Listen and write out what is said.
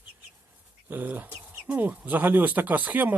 Ну, взагалі ось така схема.